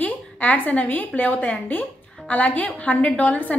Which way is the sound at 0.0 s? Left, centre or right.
Left.